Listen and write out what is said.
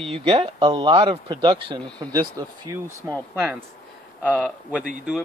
You get a lot of production from just a few small plants, whether you do it